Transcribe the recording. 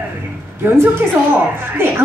연속해서. 네.